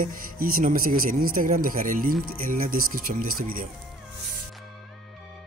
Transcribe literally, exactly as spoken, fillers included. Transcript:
Y si no me sigues en Instagram, dejaré el link en la descripción de este video.